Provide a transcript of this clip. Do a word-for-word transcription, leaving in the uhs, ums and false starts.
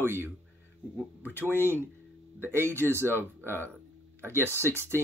You, between the ages of, uh, I guess, sixteen.